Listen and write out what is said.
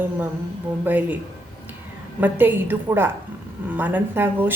ಮುಂಬೈಲಿ. ಮತ್ತು ಇದು ಕೂಡ ಅನಂತ್ನಾಗು.